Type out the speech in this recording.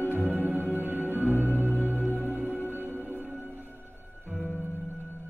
(no speech)